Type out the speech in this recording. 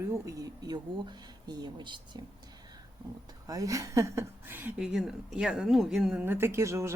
Його Євочці. От, хай він, ну, він не такий же вже.